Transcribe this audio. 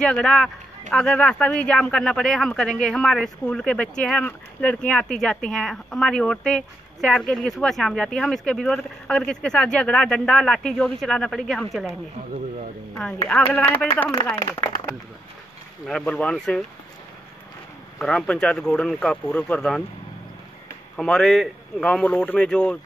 झगड़ा, अगर रास्ता भी जाम करना पड़े हम करेंगे। हमारे स्कूल के बच्चे हैं, लड़कियां आती जाती हैं, हमारी औरतें सैर के लिए सुबह शाम जाती हैं। हम इसके विरोध, अगर किसी के साथ झगड़ा, डंडा, लाठी जो भी चलाना पड़ेगी हम चलाएंगे। हाँ जी, आग लगाने पड़े तो हम लगाएंगे। मैं बलवान सिंह, ग्राम पंचायत गोडन का पूर्व प्रधान। हमारे गांव मलोट में जो